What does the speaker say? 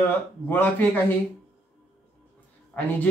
गोळाफेक आहे आणि जे.